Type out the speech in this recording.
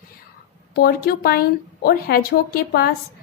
Porcupine और hedgehog के पास।